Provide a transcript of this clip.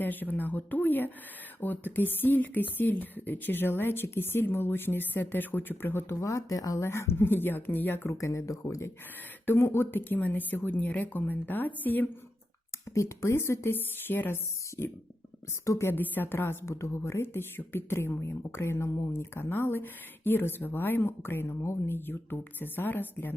Теж вона готує. От кисіль чи желе, чи кисіль молочний, все теж хочу приготувати, але ніяк, ніяк руки не доходять. Тому от такі в мене сьогодні рекомендації. Підписуйтесь ще раз, 150 раз буду говорити, що підтримуємо україномовні канали і розвиваємо україномовний YouTube. Це зараз для